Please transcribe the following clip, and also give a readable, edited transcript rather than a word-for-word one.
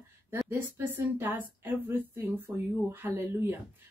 That this person does everything for you. Hallelujah.